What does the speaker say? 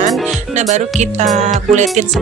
Nah, baru kita buletin.